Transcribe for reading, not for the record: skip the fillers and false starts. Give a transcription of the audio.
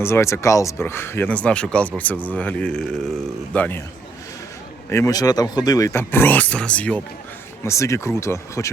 Називається Карлсберг. Я не знав, що Карлсберг — це взагалі Данія. І ми вчора там ходили, і там просто розйоб. Настільки круто. Хочу.